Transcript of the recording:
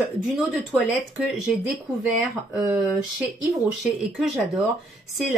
D'une eau de toilette que j'ai découvert chez Yves Rocher et que j'adore. C'est